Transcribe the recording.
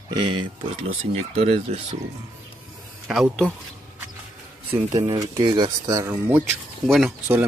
pues los inyectores de su auto sin tener que gastar mucho. Bueno, solamente.